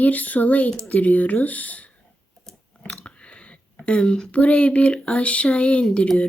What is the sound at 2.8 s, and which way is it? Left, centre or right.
Chewing, centre.